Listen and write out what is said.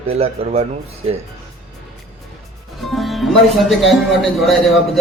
પહેલાં કરવાનું છે. અમારી સાથે કાયમી માટે જોડાઈ રહેવા બદલ.